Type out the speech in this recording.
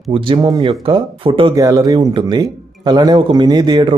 ఉద్యమం యొక్క photo gallery ఉంటుంది. అలానే ఒక మినీ థియేటర్.